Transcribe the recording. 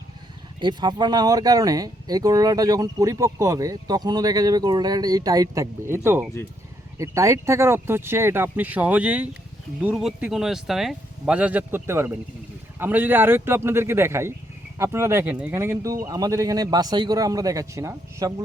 এই ফাঁপড়া না হওয়ার কারণে এই করলাটা যখন পরিপক্ক হবে তখনও দেখা যাবে করলাটা এই টাইট থাকবে, এই তো? জি। এই টাইট থাকার অর্থ হচ্ছে এটা আপনি সহজেই দূরবর্তী কোনো স্থানে বাজারজাত করতে পারবেন। আমরা যদি আরও একটু আপনাদেরকে দেখাই, আপনারা দেখেন এখানে কিন্তু আমাদের এখানে বাছাই করে আমরা দেখাচ্ছি না, সবগুলো।